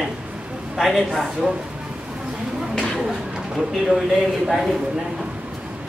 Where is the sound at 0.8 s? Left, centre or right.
Centre.